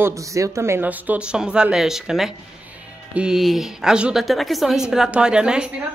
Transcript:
Todos, eu também, nós todos somos alérgicas, né? E ajuda até na questão respiratória, né?